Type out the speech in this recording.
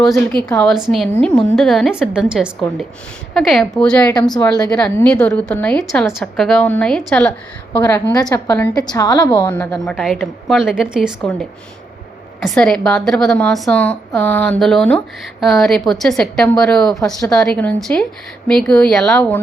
రోజులకి కావాల్సినవన్నీ ముందుగానే సిద్ధం చేసుకోండి. ఓకే, పూజ ఐటమ్స్ వాళ్ళ దగ్గర అన్నీ దొరుకుతున్నాయి, చాలా చక్కగా ఉన్నాయి. చాలా ఒక రకంగా చెప్పాలంటే చాలా బాగున్నది అనమాట ఐటమ్, వాళ్ళ దగ్గర తీసుకోండి. సరే, భాద్రపద మాసం అందులోనూ రేపు వచ్చే సెప్టెంబర్ 1 తారీఖు నుంచి మీకు ఎలా